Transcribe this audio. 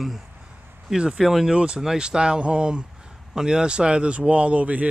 These are fairly new. It's a nice style home. On the other side of this wall over here,